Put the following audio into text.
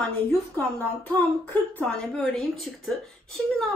Yufkamdan tam 40 tane böreğim çıktı. Şimdi ne